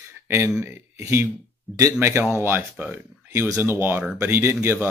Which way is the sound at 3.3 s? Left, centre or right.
Right.